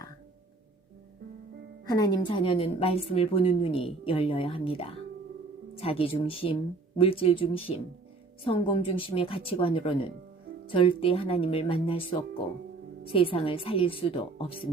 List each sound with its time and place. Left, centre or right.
1.9 s a woman's voice: centre
13.1 s a woman's voice: left